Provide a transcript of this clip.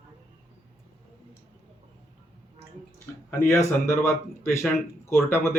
आणि या संदर्भात पेशंट कोर्टामध्ये.